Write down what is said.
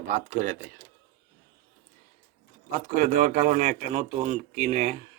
বাদ করে দেয়। বাদ করে দেওয়ার কারণে একটা নতুন কিনে।